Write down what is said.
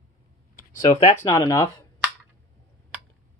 So if that's not enough,